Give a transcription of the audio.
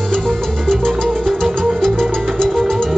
(no speech)